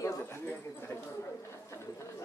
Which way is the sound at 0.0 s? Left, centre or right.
Left.